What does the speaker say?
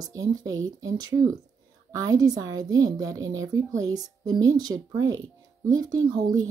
In faith and truth. I desire then that in every place the men should pray, lifting holy